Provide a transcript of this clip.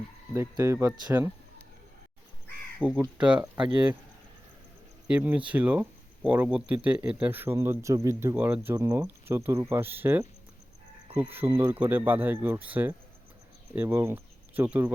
দেখতেই পাচ্ছেন পুকুরটা আগে এমনি ছিল, পরবর্তীতে এটা সৌন্দর্য বৃদ্ধি করার জন্য চতুর্পাশে খুব সুন্দর করে বাধাই করছে এবং চতুর্পাশে।